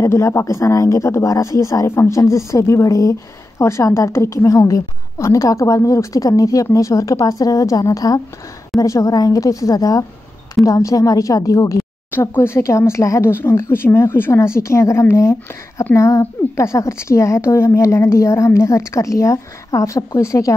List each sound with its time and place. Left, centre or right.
0.0 s a woman's voice: left
12.1 s speech: left